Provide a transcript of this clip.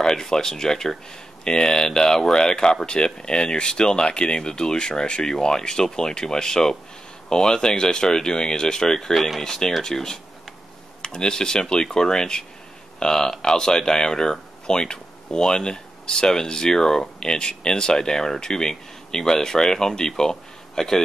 Hydroflex injector, and we're at a copper tip, and you're still not getting the dilution ratio you want. You're still pulling too much soap. Well, one of the things I started doing is I started creating these stinger tubes, and this is simply 1/4 inch outside diameter, 0.170 inch inside diameter tubing. You can buy this right at Home Depot. I cut